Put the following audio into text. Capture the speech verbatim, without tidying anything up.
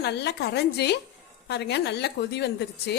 நல்லா கரைஞ்சி பாருங்க, நல்லா கொதி வந்துருச்சு.